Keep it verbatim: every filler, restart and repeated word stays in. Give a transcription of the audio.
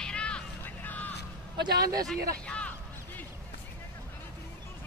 ओ जान दे सीरा।